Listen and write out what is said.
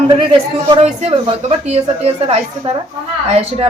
আমরা রেস্কিউ করা হয়েছে, হয়তো বা টিএসআর আইছে তারা, সেটা।